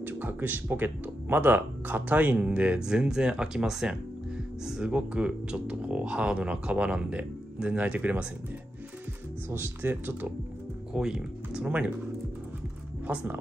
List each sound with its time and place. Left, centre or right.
0.0 s speech: right
9.5 s speech: right
10.9 s speech: centre
13.0 s speech: right